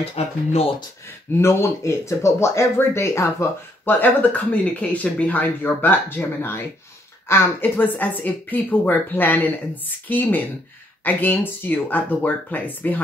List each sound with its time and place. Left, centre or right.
1.4 s speech: left
3.8 s speech: left